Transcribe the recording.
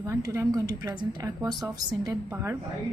Today I'm going to present Aquasoft Syndet Bar.